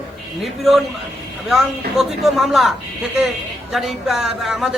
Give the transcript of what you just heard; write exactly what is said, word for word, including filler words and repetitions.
নিপীড়ন এবং কথিত মামলা থেকে জানি আমাদের।